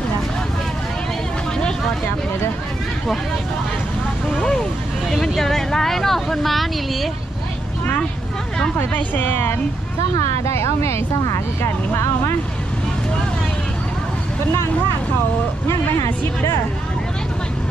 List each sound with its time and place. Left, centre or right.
5.1 s speech: centre
8.9 s speech: left